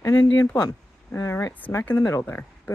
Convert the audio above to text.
An Indian plum. All right, smack in the middle there.